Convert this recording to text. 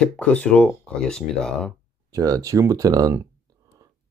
캡컷으로 가겠습니다. 자, 지금부터는